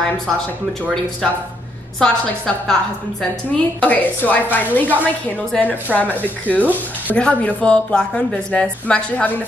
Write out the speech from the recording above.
Slash like majority of stuff slash like stuff that has been sent to me. Okay, so I finally got my candles in from the Coop. Look at how beautiful, black owned business. I'm actually having the